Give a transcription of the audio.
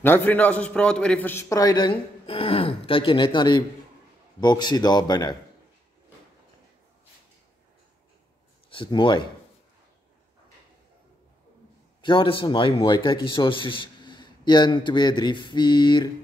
Nou vriende, as ons praat oor die verspreiding, kyk jy net na die boksie daar binne. Is dit mooi? Ja, dis vir my mooi. Kyk hierso, soos 1, 2, 3, 4.